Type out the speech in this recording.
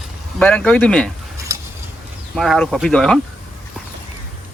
બરાબર કહ્યું તું મેં, મારે સારું ખોફી જવાય હો.